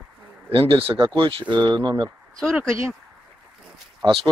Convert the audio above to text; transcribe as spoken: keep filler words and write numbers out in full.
Энгельса какой э, номер? сорок один. А сколько?